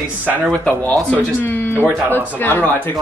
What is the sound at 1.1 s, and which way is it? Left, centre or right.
Speech, left.